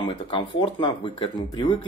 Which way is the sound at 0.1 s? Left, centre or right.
Centre.